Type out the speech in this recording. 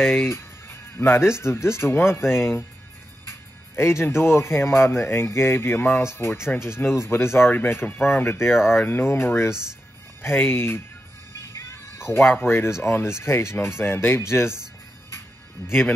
Paid. Now, this the one thing. Agent Doyle came out and gave the amounts for Trenches News, but it's already been confirmed that there are numerous paid cooperators on this case. You know what I'm saying? They've just given